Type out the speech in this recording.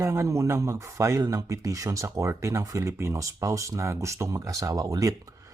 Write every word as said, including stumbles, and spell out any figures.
Kailangan munang mag-file ng petition sa korte ng Filipino spouse na gustong mag-asawa ulit.